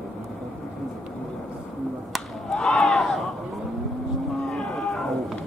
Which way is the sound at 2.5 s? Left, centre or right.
Centre.